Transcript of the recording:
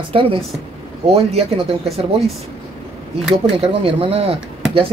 Tardes o el día que no tengo que hacer bolis. Y yo pues le encargo a mi hermana, ya sea.